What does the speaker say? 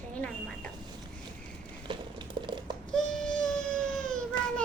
Train అనమాట.